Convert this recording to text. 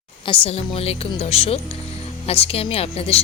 আসসালামু আলাইকুম দর্শক, আজকে আমি আপনাদের